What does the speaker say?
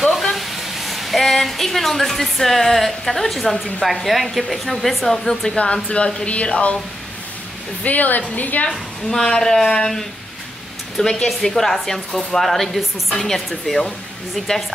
Koken. En ik ben ondertussen cadeautjes aan het inpakken. Ik heb echt nog best wel veel te gaan, terwijl ik er hier al veel heb liggen. Maar toen wij kerstdecoratie aan het kopen waren, had ik dus een slinger te veel. Dus ik dacht,